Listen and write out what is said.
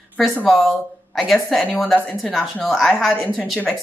First of all, I guess to anyone that's international, I had internship